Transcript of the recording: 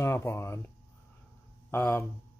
Top on.